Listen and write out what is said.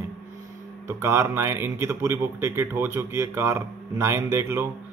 तो कार 9 इनकी तो पूरी बुक टिकट हो चुकी है। कार 9 देख लो।